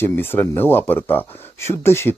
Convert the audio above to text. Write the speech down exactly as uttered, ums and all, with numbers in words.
मिश्रण न वापरता शुद्ध शेत.